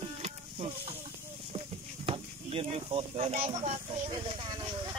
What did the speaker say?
លៀនវាខុសច្រើនណាស់។